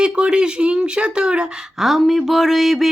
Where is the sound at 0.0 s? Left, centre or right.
Centre.